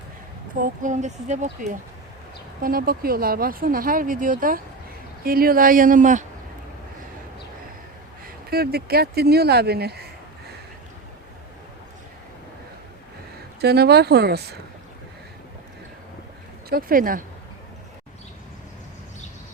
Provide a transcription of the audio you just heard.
Tavuklarım da size bakıyor. Bana bakıyorlar. Baksana, her videoda geliyorlar yanıma. Pür dikkat dinliyorlar beni. Canavar horoz. Çok fena.